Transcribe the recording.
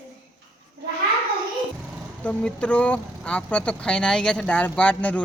તો મિત્રો, આપણે તો ખાઈને આવી ગયા છે દાળ ભાત ને.